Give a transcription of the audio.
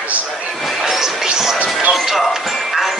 Pumped up and.